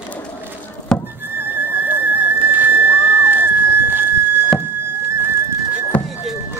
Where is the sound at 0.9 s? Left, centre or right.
Centre.